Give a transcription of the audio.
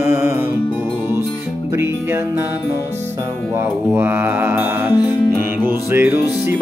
Campos brilha na nossa uauá. Um buzeiro se